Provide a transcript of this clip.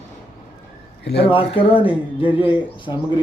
એટલે વાત કરવાની જે જે સામગ્રી.